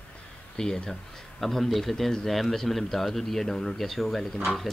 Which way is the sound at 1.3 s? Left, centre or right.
Centre.